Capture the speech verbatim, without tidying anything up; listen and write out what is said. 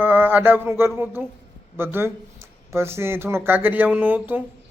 આડાવરું કરવું હતું બધું, પછી થોડું કાગળિયાનું હતું.